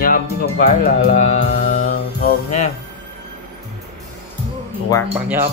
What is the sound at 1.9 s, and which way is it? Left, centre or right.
Music, left.